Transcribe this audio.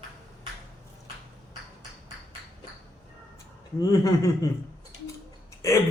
एक।